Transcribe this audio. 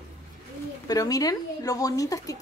Pero miren lo bonitas que